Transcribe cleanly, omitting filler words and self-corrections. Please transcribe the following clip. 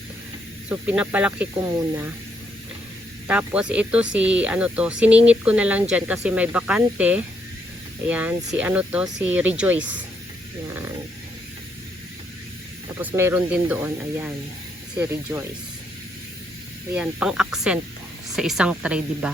So, pinapalaki ko muna. Tapos, ito si, ano to, siningit ko na lang dyan kasi may bakante. Ayan, si ano to, si Rejoice. Ayan. Tapos, mayroon din doon. Ayan, si Rejoice. Ayan, pang-accent sa isang tray, di ba?